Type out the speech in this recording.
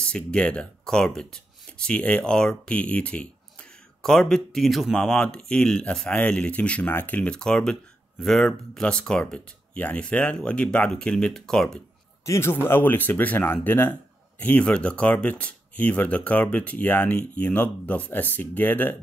السجادة، carpet، carpet، carpet. تيجي نشوف مع بعض إيه الأفعال اللي تمشي مع كلمة carpet. verb plus carpet، يعني فعل وأجيب بعده كلمة carpet. تيجي نشوف أول expression عندنا، hoover the carpet. hoover the carpet يعني ينظف السجادة.